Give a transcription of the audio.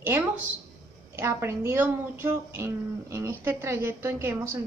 Hemos aprendido mucho en este trayecto en que hemos